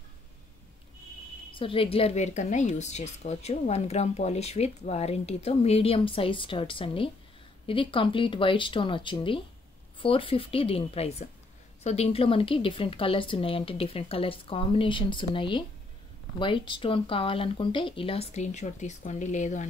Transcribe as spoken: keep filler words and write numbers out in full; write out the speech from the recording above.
So regular wear కన్నా use చేసుకోవచ్చు. One gram polish with వారంటీతో medium size studs అండి. ఇది complete white stone వచ్చింది. ఫోర్ ఫిఫ్టీ దీని ప్రైస్. సో దీంట్లో మనకి డిఫరెంట్ కలర్స్ ఉన్నాయి, అంటే different colours combinations ఉన్నాయి. వైట్ స్టోన్ కావాలనుకుంటే ఇలా స్క్రీన్ షాట్ తీసుకోండి, లేదు.